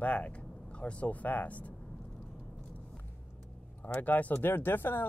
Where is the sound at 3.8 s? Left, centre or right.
Left.